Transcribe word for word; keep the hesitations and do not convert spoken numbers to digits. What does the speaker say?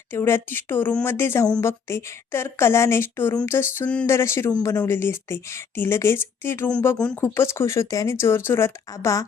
तेवढ्यात ती स्टोरूममध्ये जाऊन बघते तर कलाने स्टोरूमचं सुंदर अशी रूम बनवलेली असते. ती लगेच ती रूम बघून खूपच खुश होते आणि जोरजोरात आबा.